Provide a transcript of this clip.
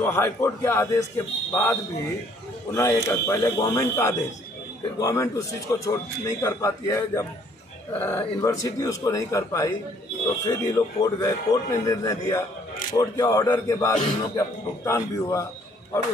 तो हाईकोर्ट के आदेश के बाद भी पुनः एक पहले गवर्नमेंट का आदेश, फिर गवर्नमेंट उस चीज़ को छोड़ नहीं कर पाती है। जब यूनिवर्सिटी उसको नहीं कर पाई तो फिर ये लोग कोर्ट गए, कोर्ट ने निर्णय दिया। कोर्ट के ऑर्डर के बाद इन लोग का भुगतान भी हुआ और।